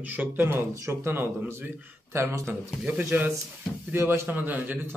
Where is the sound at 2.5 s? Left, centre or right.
Right.